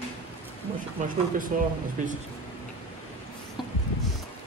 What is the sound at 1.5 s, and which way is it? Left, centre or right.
Speech, right.